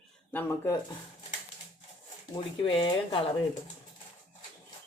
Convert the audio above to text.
നമുക്ക് മുടിക്ക് വേഗം കളറ് കിട്ടും.